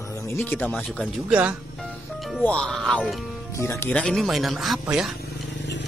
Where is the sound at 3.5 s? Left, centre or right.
Left.